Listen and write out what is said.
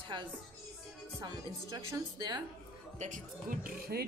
Has some instructions there that it's good.